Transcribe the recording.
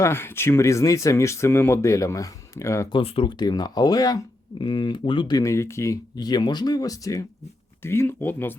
Чим різниця між цими моделями конструктивна. Але у людини, які є можливості, Twin однозначно.